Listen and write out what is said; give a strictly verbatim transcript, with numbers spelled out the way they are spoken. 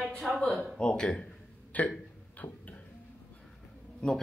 Shower. 어, 오케이. 테, 토, no.